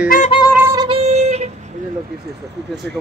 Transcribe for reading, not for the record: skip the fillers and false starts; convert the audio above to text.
Miren lo que es eso, fíjense cómo.